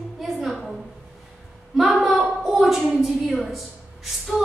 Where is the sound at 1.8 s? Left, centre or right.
Centre.